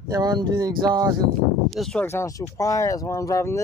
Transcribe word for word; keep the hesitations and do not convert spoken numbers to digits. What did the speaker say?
Yeah, I want to do the exhaust. This truck sounds too quiet, so when I'm driving this.